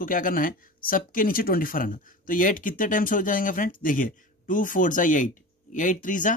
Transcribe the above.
तो क्या करना है, सबके नीचे 24 आना। तो 8 कितने टाइम्स हो जाएंगे फ्रेंड्स, देखिए 2 4 ज़ा 8, 8 3 ज़ा।